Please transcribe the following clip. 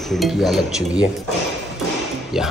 खिड़कियाँ लग चुकी है। यहाँ।